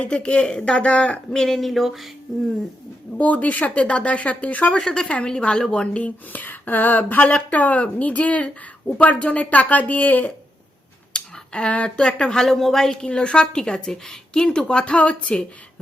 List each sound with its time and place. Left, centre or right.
0.0 s speech: left
1.3 s a woman's voice: centre
3.2 s a woman's voice: left
6.3 s speech: left
11.1 s speech: centre
12.4 s a woman's voice: centre; by 15.4 s left